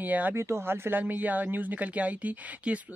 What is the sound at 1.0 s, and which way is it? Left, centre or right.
Speech, right.